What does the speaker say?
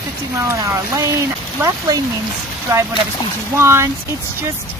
50 mile an hour lane. Left lane means drive whatever speed you want. It's just